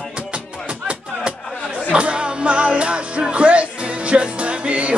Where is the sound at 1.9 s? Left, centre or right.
Right.